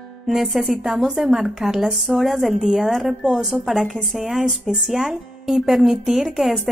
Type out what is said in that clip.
Necesitamos demarcar las horas del día de reposo para que sea especial y permitir que este